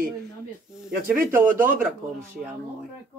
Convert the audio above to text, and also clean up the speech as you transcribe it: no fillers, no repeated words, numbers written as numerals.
Jel će biti ovo dobro, komšija moj?